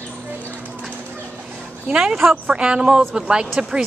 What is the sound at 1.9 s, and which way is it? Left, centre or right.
A woman's voice, centre.